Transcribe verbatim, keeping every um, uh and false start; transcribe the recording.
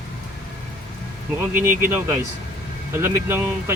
Mukhang giniginaw guys. Ang lamig ng